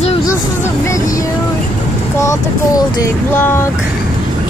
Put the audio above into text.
So this is a video called the Golden Vlog.